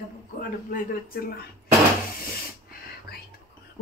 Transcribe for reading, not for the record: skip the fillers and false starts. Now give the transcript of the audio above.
பக்கம் அடுப்பில் இதை வச்சிடலாம். கை.